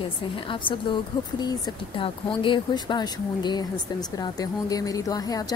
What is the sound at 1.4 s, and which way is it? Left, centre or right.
A woman's voice, centre.